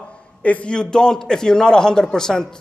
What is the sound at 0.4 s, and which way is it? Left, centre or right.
Speech, left.